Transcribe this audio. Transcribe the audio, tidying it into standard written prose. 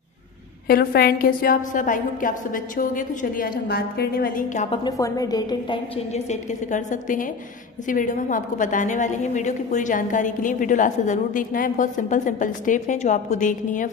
Hello friend, कैसे हो आप सब? I hope कि आप सब अच्छे होंगे। तो चलिए आज हम बात करने वाले हैं कि आप अपने फ़ोन में date and time change या सेट कैसे कर सकते हैं। इसी वीडियो में हम आपको बताने वाले हैं। वीडियो की पूरी जानकारी के लिए वीडियो लास्ट से ज़रूर देखना है। बहुत simple simple step हैं जो आपको देखनी है।